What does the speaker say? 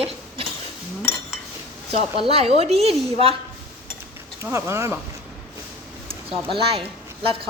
สอบออนไลน์ โอ้ ดีดีว่ะ เขาสอบออนไลน์บ่ สอบออนไลน์ รัด